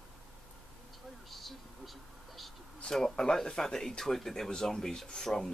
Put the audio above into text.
The entire city was infested with So I like the fact that he twigged that there were zombies from